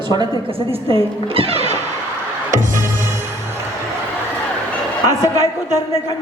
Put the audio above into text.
सोडा ते कसं दिसतंय? असं काय को धरणे का?